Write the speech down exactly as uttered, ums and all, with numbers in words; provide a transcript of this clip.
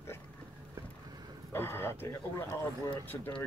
Oh dear, all that hard work to do.